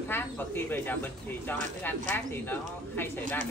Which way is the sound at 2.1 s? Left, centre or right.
Centre.